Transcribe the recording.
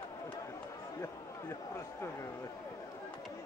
Я про что говорю?